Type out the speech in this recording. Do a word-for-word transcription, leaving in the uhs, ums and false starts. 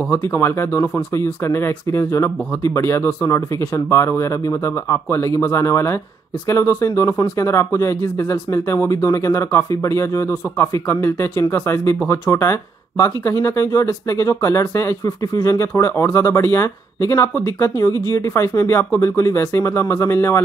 बहुत ही कमाल का है। दोनों फोन्स को यूज़ करने का एक्सपीरियंस जो है ना बहुत ही बढ़िया है दोस्तों। नोटिफिकेशन बार वगैरह भी मतलब आपको अलग ही मजा आने वाला है। इसके अलावा दोस्तों इन दोनों फोन्स के अंदर आपको जो एजिस बेजल्स मिलते हैं वो भी दोनों के अंदर काफ़ी बढ़िया जो है दोस्तों काफ़ी कम मिलते हैं। चिन का साइज भी बहुत छोटा है। बाकी कहीं ना कहीं जो है डिस्प्ले के जो कलर्स हैं H fifty fusion के थोड़े और ज़्यादा बढ़िया हैं, लेकिन आपको दिक्कत नहीं होगी। जी एटी फाइव में भी आपको बिल्कुल ही वैसे ही मतलब मज़ा मिलने वाला।